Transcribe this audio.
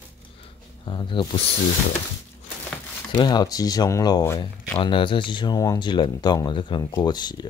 啊，这个不适合。这边还有鸡胸肉哎，完了，这个鸡胸肉忘记冷冻了，这可能过期了。